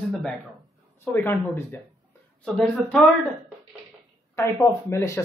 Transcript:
In the background, so we can't notice them. So there is a third type of malicious.